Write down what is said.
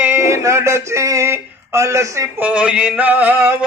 నడచి అలసిపోయినావా?